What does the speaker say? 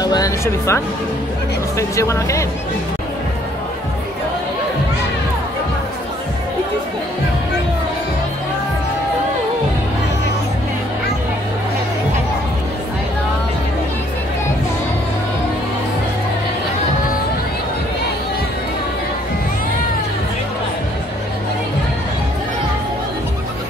And it should be fun. I'll speak to you when I can.